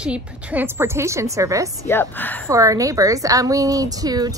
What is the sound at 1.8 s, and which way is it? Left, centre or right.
Speech, centre.